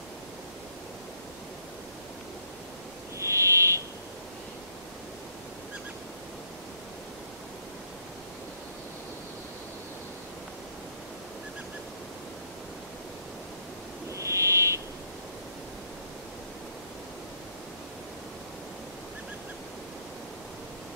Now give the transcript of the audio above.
(no speech)